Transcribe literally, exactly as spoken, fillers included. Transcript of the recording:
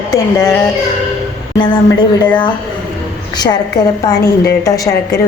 ഉണ്ട്. പിന്നെ നമ്മുടെ ഇവിടെ ദാ ശർക്കരപ്പാനി ഉണ്ട് കേട്ടോ. ശർക്കര.